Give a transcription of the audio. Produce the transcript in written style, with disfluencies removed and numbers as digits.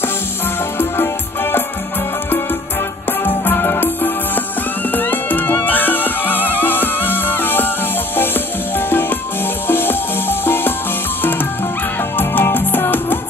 สม